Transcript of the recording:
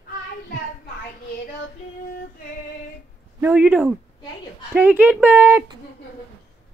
I love my little bluebird. No, you don't. Yeah, I do. Take it back.